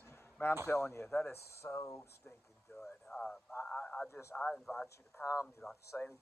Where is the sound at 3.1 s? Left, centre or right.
Centre.